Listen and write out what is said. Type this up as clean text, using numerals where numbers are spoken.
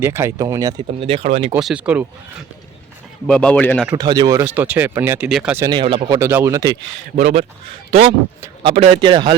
દેખાય તો હું ત્યાંથી તમને દેખાડવાની કોશિશ કરું. બાવળિયાના ઠૂઠા જેવો રસ્તો છે, પણ ત્યાંથી દેખાશે નહીં, એટલે આપણે ખોટો જવું નથી, બરોબર? તો આપણે અત્યારે હાલ.